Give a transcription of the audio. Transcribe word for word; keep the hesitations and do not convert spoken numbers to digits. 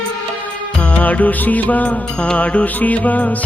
ಹಾಡು ಶಿವ, ಹಾಡು ಶಿವ.